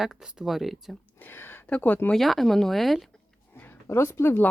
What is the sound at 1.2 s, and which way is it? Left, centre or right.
Speech, left.